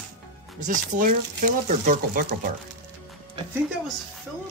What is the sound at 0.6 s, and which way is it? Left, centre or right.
Speech, right.